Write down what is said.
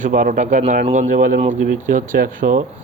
12 টাকা। নারায়ণগঞ্জে ব্রয়লার মুরগি বিক্রি হচ্ছে 100।